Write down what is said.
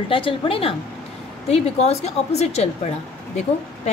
उल्टा चल पड़े ना, तो ये because के ऑपोजिट चल पड़ा। देखो।